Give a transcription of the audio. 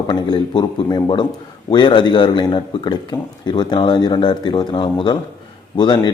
பணிகளில் பொறுப்பு மேம்படும். உயர் அதிகாரிகளின் நட்பு கிடைக்கும். 24/5/2024 முதல் புதன்.